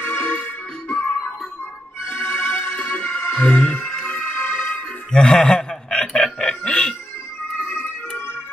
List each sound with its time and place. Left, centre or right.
0.0 s music: left
2.0 s music: left
4.3 s music: left
5.1 s a man's voice: left
5.6 s chuckle: centre